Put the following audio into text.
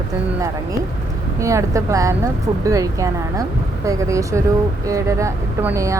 നിന്നിറങ്ങി. ഇനി അടുത്ത പ്ലാന് ഫുഡ് കഴിക്കാനാണ്. അപ്പോൾ ഏകദേശം ഒരു 7:30 8 മണി.